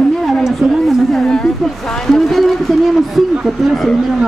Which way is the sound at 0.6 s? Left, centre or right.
Centre.